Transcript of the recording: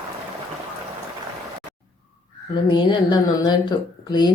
നമ്മൾ മീനെല്ലാം നന്നായിട്ട് ക്ലീൻ.